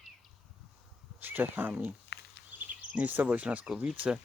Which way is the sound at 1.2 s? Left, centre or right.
Right.